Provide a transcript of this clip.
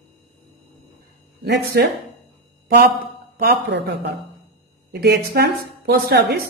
Next, POP protocol. It expands post office.